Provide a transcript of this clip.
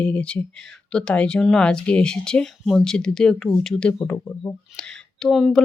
গেছে। তো তাই জন্য আজকে এসেছে, বলছে দিদি একটু উঁচুতে ফটো করব। তো আমি।